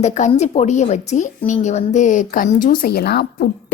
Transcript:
இந்த கஞ்சி பொடியை வச்சு நீங்கள் வந்து கஞ்சும் செய்யலாம், புட்டு.